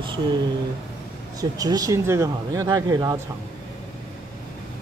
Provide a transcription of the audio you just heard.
是写直心这个好了，因为它还可以拉长。